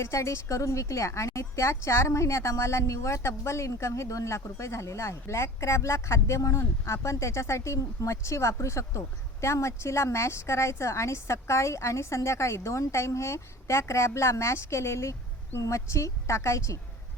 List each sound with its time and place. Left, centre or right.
0.0 s a woman's voice: left